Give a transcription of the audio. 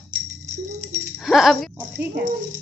अब ठीक है।